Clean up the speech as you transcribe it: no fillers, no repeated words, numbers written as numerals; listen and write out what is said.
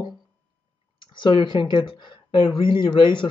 So you can get a really razor